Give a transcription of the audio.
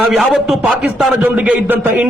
ನಾವು ಯಾವತ್ತೂ ಪಾಕಿಸ್ತಾನದೊಂದಿಗೆ ಇದ್ದಂತ.